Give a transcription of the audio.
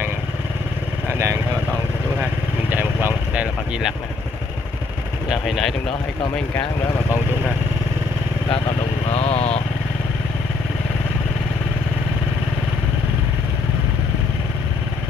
Đàn ha bà con cô chú ha. Mình chạy một vòng, đây là Phật Di Lặc nè. Giờ hồi nãy trong đó thấy có mấy con cá trong đó bà con cô chú ha. Cá to đùng.